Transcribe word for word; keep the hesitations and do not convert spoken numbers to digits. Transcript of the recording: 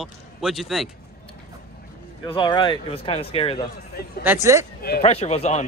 What'd you think? It was all right. It was kind of scary though. That's it? The pressure was on.